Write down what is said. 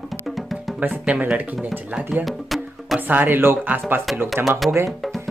बस इतने में लड़की ने चिल्ला दिया और सारे लोग, आसपास के लोग जमा हो गए।